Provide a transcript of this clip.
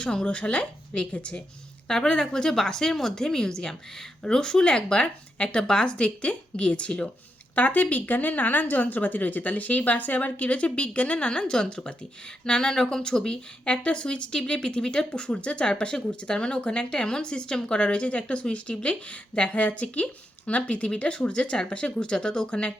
সংগ্রহশালায় রেখেছে। তারপরে দেখো বলছে বাসের মধ্যে মিউজিয়াম। রসুল একবার একটা বাস দেখতে গিয়েছিল, তাতে বিজ্ঞানের নানান যন্ত্রপাতি রয়েছে। তাহলে সেই বাসে আবার কী রয়েছে? বিজ্ঞানের নানান যন্ত্রপাতি, নানান রকম ছবি। একটা সুইচ টিপলে পৃথিবীটা সূর্যের চারপাশে ঘুরছে। তার মানে ওখানে একটা এমন সিস্টেম করা রয়েছে যে একটা সুইচ টিপলেই দেখা যাচ্ছে কি না পৃথিবীটা সূর্যের চারপাশে ঘুরছে, অর্থাৎ ওখানে।